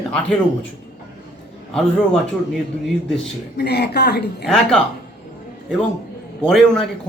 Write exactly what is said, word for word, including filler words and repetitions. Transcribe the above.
আঠেরো বছর আঠেরো বছর নির্দেশ ছিলেন, মানে একা হাঁড়ি একা। এবং পরে ওনাকে।